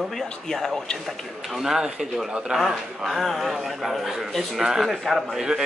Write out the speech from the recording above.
Novias y a 80 kilos. A una la dejé yo, la otra no. Bueno, claro, esto es el karma, ¿eh?